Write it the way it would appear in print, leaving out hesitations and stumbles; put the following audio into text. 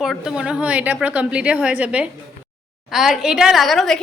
পর তো মনে হয় এটা পুরো কমপ্লিটে হয়ে যাবে। আর এটা লাগানো দেখে।